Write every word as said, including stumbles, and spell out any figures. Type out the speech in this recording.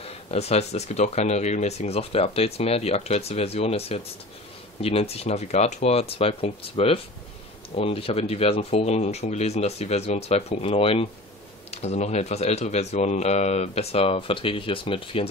Das heißt, es gibt auch keine regelmäßigen Software-Updates mehr. Die aktuellste Version ist jetzt, die nennt sich Navigator zwei Punkt zwölf. Und ich habe in diversen Foren schon gelesen, dass die Version zwei Punkt neun, also noch eine etwas ältere Version, äh, besser verträglich ist mit vierundsechzig.